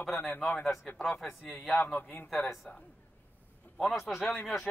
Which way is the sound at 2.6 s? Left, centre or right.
Centre.